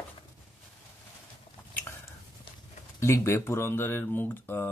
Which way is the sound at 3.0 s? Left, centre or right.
Left.